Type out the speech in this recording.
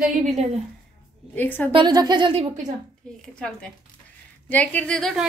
ये भी ले जा एक साथ। पहले रखे जल्दी बुक जा। ठीक है चलते हैं। जैकेट दे दो।